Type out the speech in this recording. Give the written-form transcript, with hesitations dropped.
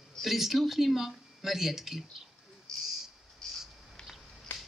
Prisluhnimo Marjetki.